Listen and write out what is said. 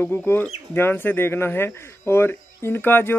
लोगों को ध्यान से देखना है। और इनका जो